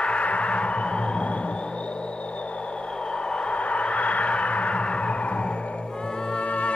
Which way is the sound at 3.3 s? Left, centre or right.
Left.